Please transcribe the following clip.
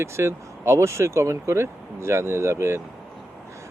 দেখছেন অবশ্যই কমেন্ট করে জানিয়ে যাবেন।